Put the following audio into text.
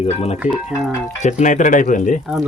మనకి చట్నీ అయితే రెడీ అయిపోయింది.